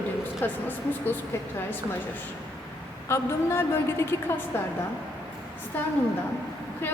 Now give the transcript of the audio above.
Gördüğümüz kasımız musculus pectoralis major. Abdominal bölgedeki kaslardan, sternumdan,